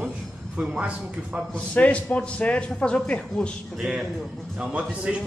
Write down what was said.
Foi o máximo que o Fábio conseguiu. 6.7 para fazer o percurso. É uma moto de 6.